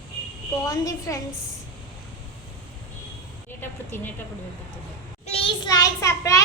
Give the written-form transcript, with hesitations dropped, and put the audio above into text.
బాగుంది ఫ్రెండ్స్. తినేటప్పుడు చూపిస్తుంది. Please like, subscribe.